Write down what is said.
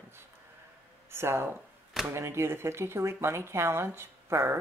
So we're going to do the 52-week money challenge first.